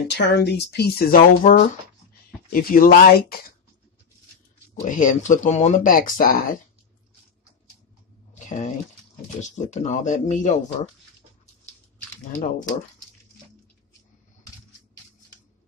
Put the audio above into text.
Turn these pieces over if you like. Go ahead and flip them on the back side. Okay, I'm just flipping all that meat over and over.